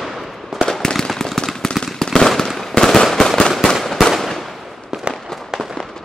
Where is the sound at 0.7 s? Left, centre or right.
Centre.